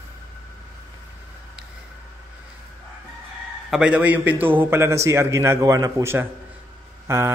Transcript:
By the way, yung pinto ho pala ng CR, ginagawa na po siya.